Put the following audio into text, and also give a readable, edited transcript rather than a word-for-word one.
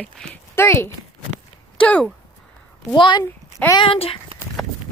3, 2, 1, and.